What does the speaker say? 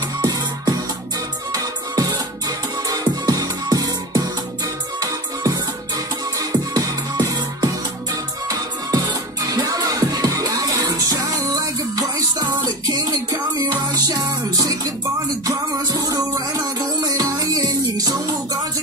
Shine like a bright star, the king they call me Russia. I'm sick of all the dramas พูดอะไรมากูไม่ได้ยินยิ่งสูงกูก็จะ